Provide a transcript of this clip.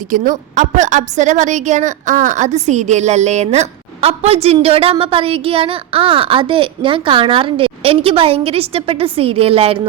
അപ്പോൾ അപ്സര പറയുകയാണ്, ആ അത് സീരിയലല്ലേ എന്ന്. അപ്പോൾ ജിന്റോയുടെ അമ്മ പറയുകയാണ്, ആ അതെ ഞാൻ കാണാറുണ്ട്, എനിക്ക് ഭയങ്കര ഇഷ്ടപ്പെട്ട സീരിയലായിരുന്നു.